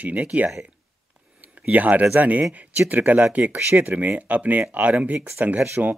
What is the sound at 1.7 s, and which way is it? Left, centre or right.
Speech, right.